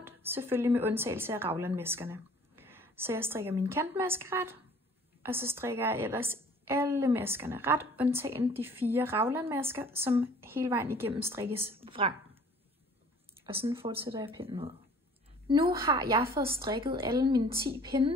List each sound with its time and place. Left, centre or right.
0.0 s a woman's voice: centre
11.8 s speech: centre
13.5 s speech: centre
15.8 s a woman's voice: centre